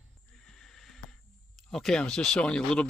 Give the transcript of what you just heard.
Okay, I was just showing you a little